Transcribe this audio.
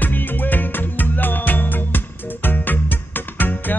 Me way too long.